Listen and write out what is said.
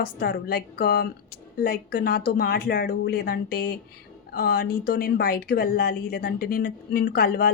వస్తారు. లైక్ నాతో మాట్లాడు, లేదంటే నీతో నేను బయటికి వెళ్ళాలి, లేదంటే నిన్ను కలవాలి.